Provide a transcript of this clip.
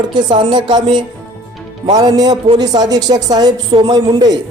उघडकीस आणण्याकामी माननीय पोलीस अधीक्षक साहेब सोमय मुंडे.